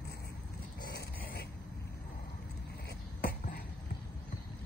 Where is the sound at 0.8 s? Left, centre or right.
Left.